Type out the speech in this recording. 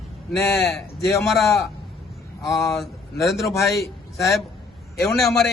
ને જે અમારા નરેન્દ્રભાઈ સાહેબ, એમને અમારે.